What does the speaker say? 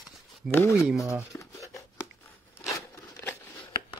Voima.